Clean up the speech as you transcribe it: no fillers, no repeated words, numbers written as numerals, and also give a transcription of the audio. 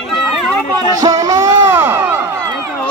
16।